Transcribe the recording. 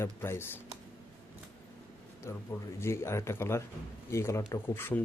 Price. তারপর যে আরেকটা কালার, এই কালারটা খুব সুন্দর।